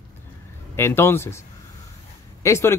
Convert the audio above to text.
Entonces, esto le